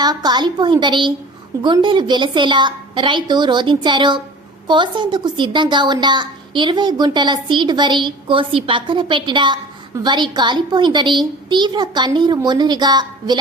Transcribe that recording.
కాలిపోయిందని గుండెలు వెలసేలా రైతు రోదించారు. కోసేందుకు సిద్ధంగా ఉన్న 20 గుంటల సీడ్ వరి కోసి పక్కన పెట్టిన వరి కాలిపోయిందని తీవ్ర కన్నీరు మున్నీరుగా.